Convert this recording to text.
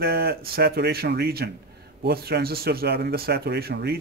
The saturation region. Both transistors are in the saturation region.